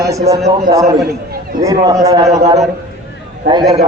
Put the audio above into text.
ఆశీస్సులతో చావలి శ్రీనివాసరావు యాదవ్ గారు, టైగర్.